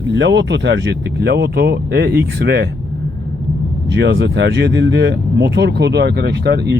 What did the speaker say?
Lavoto tercih ettik. Lavoto EXR cihazı tercih edildi. Motor kodu arkadaşlar.